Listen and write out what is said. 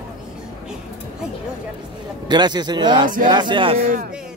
Ay, Dios, ya les di la Gracias, señora. Gracias.